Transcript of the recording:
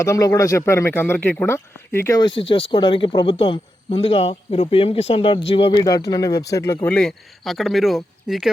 గతంలో కూడా చెప్పారు మీకు అందరికీ కూడా. ఈకేవైసీ చేసుకోవడానికి ప్రభుత్వం ముందుగా మీరు pmkisan.gov.in అనే వెబ్సైట్లోకి వెళ్ళి అక్కడ మీరు ఈకేవైసీ.